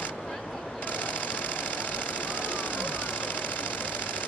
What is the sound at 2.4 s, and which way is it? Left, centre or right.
Vehicle, left.